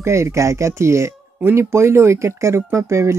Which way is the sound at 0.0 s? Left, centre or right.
Right.